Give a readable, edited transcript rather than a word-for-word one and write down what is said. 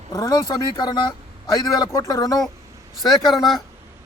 రుణం సమీకరణ, 5,000 కోట్ల రుణం సేకరణ.